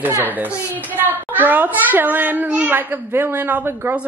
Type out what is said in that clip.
It is what it is. Please get up. We're all chilling like a villain. All the girls